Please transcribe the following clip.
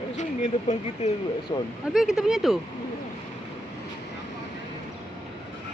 Exxon ni depan kita tu Exxon. Habis kita punya tu?